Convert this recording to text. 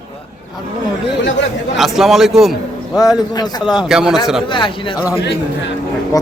আসসালামু আলাইকুম। ওয়ালাইকুম আসসালাম। কেমন আছেন আপনি? আলহামদুলিল্লাহ।